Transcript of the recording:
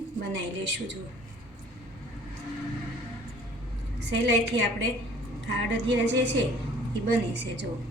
બનાવી લઈશું. જો, સહેલાઈથી આપણે આ અડદિયા જે છે એ બને છે. જો.